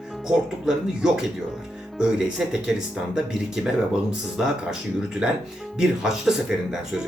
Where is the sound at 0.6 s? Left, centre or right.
Centre.